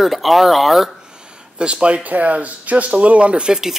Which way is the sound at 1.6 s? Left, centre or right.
Right.